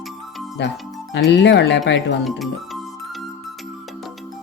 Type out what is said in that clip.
ഇതാ നല്ല വെള്ളയപ്പമായിട്ട് വന്നിട്ടുണ്ട്.